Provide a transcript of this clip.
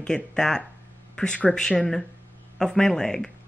Get that prescription of my leg.